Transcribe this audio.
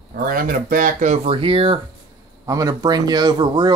All right, I'm going to back over here. I'm going to bring you over real